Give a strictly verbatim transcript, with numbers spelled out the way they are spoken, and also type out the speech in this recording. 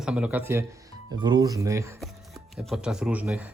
Same lokacje w różnych, podczas różnych.